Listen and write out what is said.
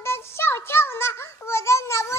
的笑笑呢，我的。